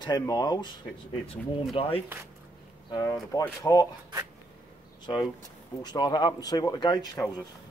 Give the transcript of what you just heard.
10 miles. It's a warm day. The bike's hot, so we'll start it up and see what the gauge tells us.